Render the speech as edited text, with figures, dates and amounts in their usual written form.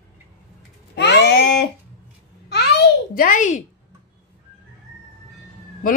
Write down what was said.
ए जाई।